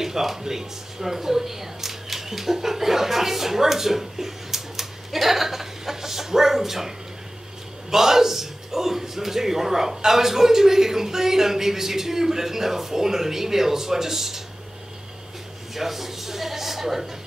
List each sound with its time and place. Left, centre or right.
0.0 s speech: centre
7.9 s a man's voice: centre
15.7 s a man's voice: centre